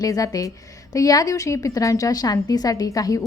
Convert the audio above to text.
जाते. तर या दिवशी पितरांच्या शांतीसाठी काही.